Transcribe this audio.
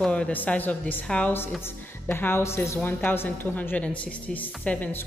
For the size of this house, the house is 1,267.